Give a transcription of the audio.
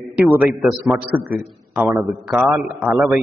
எட்டி உதைத்த ஸ்மட்ஸுக்கு அவனது கால் அளவை.